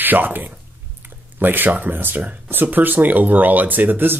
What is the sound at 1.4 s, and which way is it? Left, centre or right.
Speech, right.